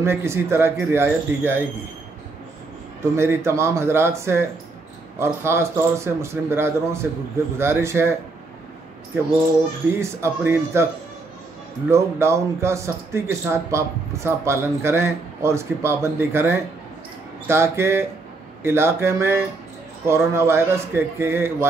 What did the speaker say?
में किसी तरह की रियायत दी जाएगी। तो मेरी तमाम हज़रात से और ख़ास तौर से मुस्लिम बिरादरों से गुजारिश है कि वो 20 अप्रैल तक लॉकडाउन का सख्ती के साथ पालन करें और उसकी पाबंदी करें, ताकि इलाके में कोरोना वायरस के।